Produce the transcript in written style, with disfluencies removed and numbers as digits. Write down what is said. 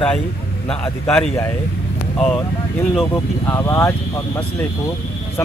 आई ना अधिकारी आए और इन लोगों की आवाज़ और मसले को।